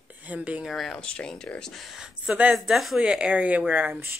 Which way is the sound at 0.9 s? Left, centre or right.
Centre.